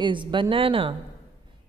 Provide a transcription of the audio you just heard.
Is banana.